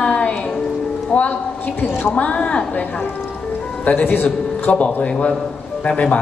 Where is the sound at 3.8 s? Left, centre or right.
Left.